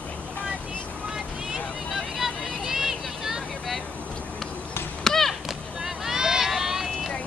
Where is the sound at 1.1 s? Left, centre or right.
Centre.